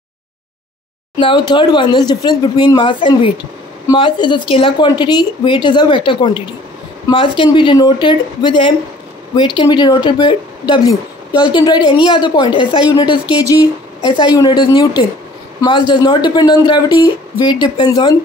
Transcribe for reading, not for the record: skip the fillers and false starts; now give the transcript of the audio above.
Now third one is difference between mass and weight. Mass is a scalar quantity, weight is a vector quantity. Mass can be denoted with M, weight can be denoted with W. You all can write any other point. SI unit is kg, SI unit is Newton. Mass does not depend on gravity, weight depends on